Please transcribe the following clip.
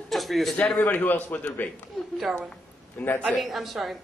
Just for you, Is that everybody? Who else would there be? Darwin. I And that's it. mean, I'm sorry.